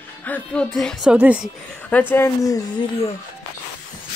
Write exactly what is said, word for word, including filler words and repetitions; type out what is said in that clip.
I feel so dizzy. Let's end this video.